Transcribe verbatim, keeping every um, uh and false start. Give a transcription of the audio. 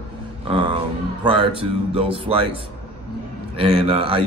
um, prior to those flights. And uh, I